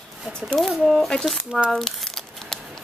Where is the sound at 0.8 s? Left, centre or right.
Centre.